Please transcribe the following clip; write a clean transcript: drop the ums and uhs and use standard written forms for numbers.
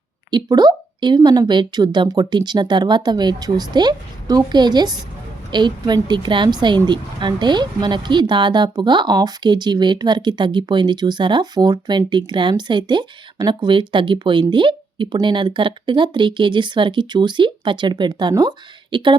ఇప్పుడు ఇవి మనం వెయిట్ చూద్దాం. కొట్టించిన తర్వాత వెయిట్ చూస్తే 2 kgs 820 grams అయింది. అంటే మనకి దాదాపుగా half KG weight వరకు తగ్గిపోయింది. చూసారా, 420 గ్రామ్స్ అయితే మనకు వెయిట్ తగ్గిపోయింది. ఇప్పుడు నేను అది కరెక్ట్గా 3 kgs వరకు చూసి పచ్చడి పెడతాను. ఇక్కడ.